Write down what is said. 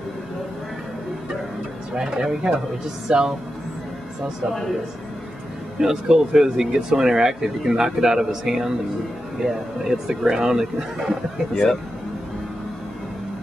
That's right. There we go. We just sell stuff with this. You know, what's cool too is he can get so interactive. You can knock it out of his hand and it hits the ground. Yep.